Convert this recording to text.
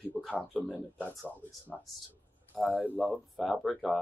People compliment it. That's always nice too. I love fabric.